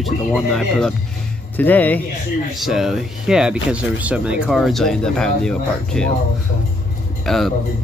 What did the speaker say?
To the one that I put up today. So yeah, because there were so many cards, I ended up having to do a part two.